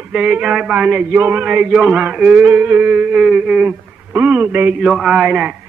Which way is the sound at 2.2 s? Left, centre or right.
Right.